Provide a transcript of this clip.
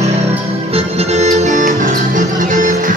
(no speech)